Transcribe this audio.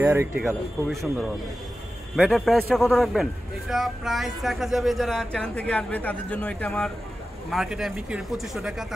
আর একটি কালার খুবই সুন্দর হবে। এটার প্রাইসটা কত রাখবেন? এটা প্রাইস রাখা যাবে যারা চ্যানেল থেকে আসবে তাদের জন্য এটা আমার মার্কেটে আমি বিক্রি করি 2500 টাকা।